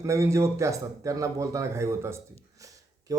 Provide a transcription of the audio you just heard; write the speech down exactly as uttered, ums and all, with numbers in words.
नवीन जे वक्ते असतात त्यांना बोलताना घाई होत असते किंवा.